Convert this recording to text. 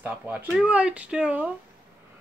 Stop watching. We watched it all.